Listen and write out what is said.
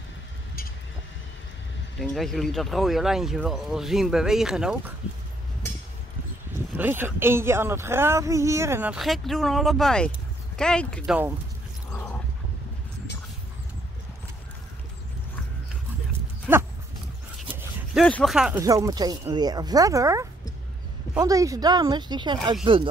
Ik denk dat jullie dat rode lijntje wel zien bewegen ook. Er is er eentje aan het graven hier en aan het gek doen allebei. Kijk dan. Nou, dus we gaan zo meteen weer verder. Want deze dames die zijn uitbundig.